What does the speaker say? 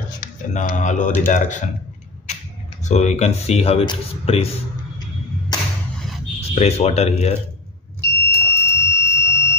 In all over the direction. So you can see how it sprays water here.